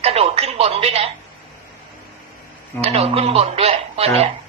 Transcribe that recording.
กระโดดขึ้นบนด้วยนะ กระโดดขึ้นบนด้วยวันเนี้ย